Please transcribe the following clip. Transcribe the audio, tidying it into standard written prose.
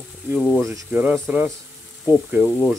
И ложечкой раз-раз, попкой ложечкой.